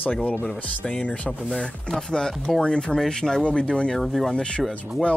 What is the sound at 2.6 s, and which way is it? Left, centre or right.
Speech, left.